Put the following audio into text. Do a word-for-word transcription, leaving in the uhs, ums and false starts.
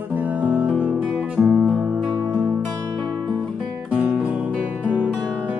De adorar, el momento de.